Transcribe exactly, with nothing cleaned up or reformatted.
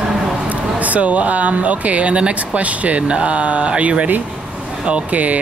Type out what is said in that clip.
So, um, okay, and the next question, uh, are you ready? Okay.